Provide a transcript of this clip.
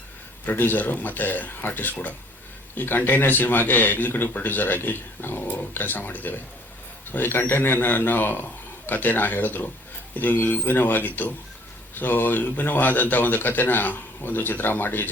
Producer ಮತ್ತು artist ಕೂಡ. ಈ ಕಂಟೈನರ್ ಸಿನಿಮಾಗೆ ಎಕ್ಸಿಕ್ಯೂಟಿವ್ ಪ್ರೊಡ್ಯೂಸರ್ ಆಗಿ ನಾವು ಕೆಲಸ ಮಾಡಿದ್ದೇವೆ. ಸೊ ಈ ಕಂಟೈನರ್ ಅನ್ನೋ ಕಥೆನ ಹೇಳಿದ್ರು, ಇದು ವಿಭಿನ್ನವಾಗಿತ್ತು. ಸೊ ವಿಭಿನ್ನವಾದಂಥ ಒಂದು ಕಥೆನ ಒಂದು ಚಿತ್ರ ಮಾಡಿ.